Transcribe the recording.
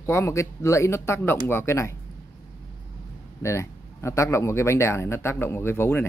Có một cái lẫy nó tác động vào cái này. Đây này, nó tác động vào cái bánh đà này, nó tác động vào cái vấu này này.